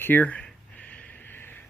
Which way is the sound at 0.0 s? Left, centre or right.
Left.